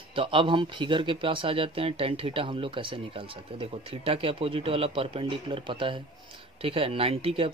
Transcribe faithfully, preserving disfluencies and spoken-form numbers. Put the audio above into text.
तो अब हम फिगर के पास आ जाते हैं। टेन थीटा हम लोग कैसे निकाल सकते हैं। देखो थीटा के अपोजिट वाला परपेंडिकुलर पता है, ठीक है, नाइन्टी के।